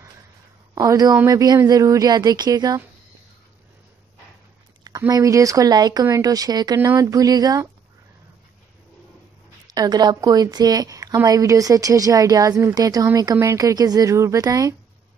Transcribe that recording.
और दुआओं में भी हमें ज़रूर याद रखिएगा। हमारी वीडियोस को लाइक, कमेंट और शेयर करना मत भूलिएगा। अगर आपको इससे हमारी वीडियो से अच्छे अच्छे आइडियाज़ मिलते हैं तो हमें कमेंट करके ज़रूर बताएं।